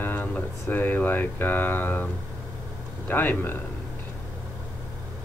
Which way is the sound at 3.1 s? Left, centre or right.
Left.